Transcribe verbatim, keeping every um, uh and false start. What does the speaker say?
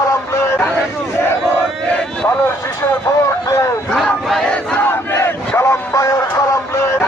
ধানের শীষে ভোট দেন, কালাম ভাইয়ের সালাম।